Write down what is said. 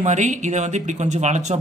மாதிரி இதை வந்து இப்படி கொஞ்சம் வளைச்சோம்.